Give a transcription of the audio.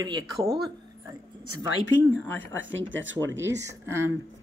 You call it. It's vaping. I think that's what it is.